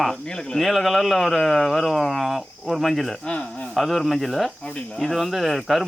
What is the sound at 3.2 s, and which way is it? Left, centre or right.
Speech, left.